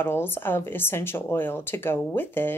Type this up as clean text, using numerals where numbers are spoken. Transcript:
Bottles of essential oil to go with it.